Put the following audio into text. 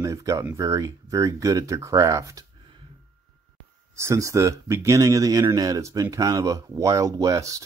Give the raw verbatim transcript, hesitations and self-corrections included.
They've gotten very, very good at their craft. Since the beginning of the internet, it's been kind of a wild west.